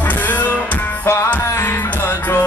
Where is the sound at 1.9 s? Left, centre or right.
Left.